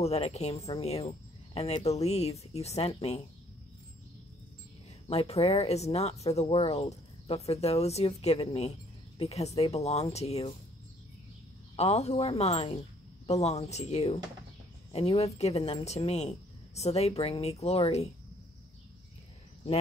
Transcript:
That I came from you, and they believe you sent me. My prayer is not for the world, but for those you have given me, because they belong to you. All who are mine belong to you, and you have given them to me, so they bring me glory.